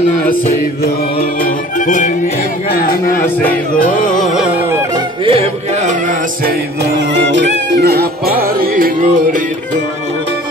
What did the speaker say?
Να σε ειδώ, έβγα να σε ειδώ, έβγα να σε ειδώ, να παρηγορηθώ.